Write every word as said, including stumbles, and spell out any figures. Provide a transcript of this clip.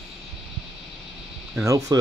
And hopefully